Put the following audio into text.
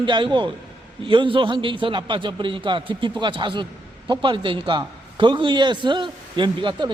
게 아니고 연소 환경이 더 나빠져 버리니까 DPF가 자주 폭발이 되니까 거기에서 연비가 떨어져.